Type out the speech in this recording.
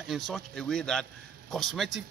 In such a way that cosmetic.